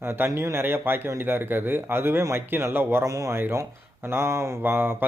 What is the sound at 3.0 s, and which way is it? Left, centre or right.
Speech, right.